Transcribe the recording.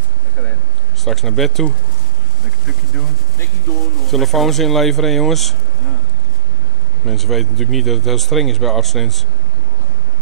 Lekker hè. Straks naar bed toe. Lekker tukje doen. Telefoons inleveren, jongens. Ja. Mensen weten natuurlijk niet dat het heel streng is bij Artslens.